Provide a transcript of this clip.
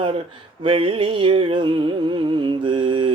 வெள்ளி எழுந்து.